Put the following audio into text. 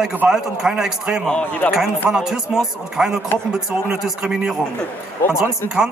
Gewalt und keine Extreme, keinen Fanatismus und keine gruppenbezogene Diskriminierung. Ansonsten kann